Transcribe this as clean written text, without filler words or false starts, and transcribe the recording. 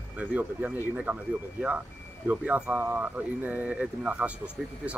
Με δύο παιδιά, μια γυναίκα με δύο παιδιά, η οποία θα είναι έτοιμη να χάσει το σπίτι της.